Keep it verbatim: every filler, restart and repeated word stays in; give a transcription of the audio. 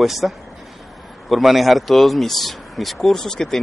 Cuesta por manejar todos mis, mis cursos que tenía.